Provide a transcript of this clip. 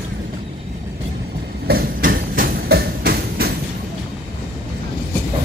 (no speech)